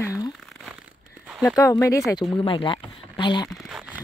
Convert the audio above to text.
แล้วก็ไม่ได้ใส่ถุงมือมาอีกแล้ว ไปแล้ว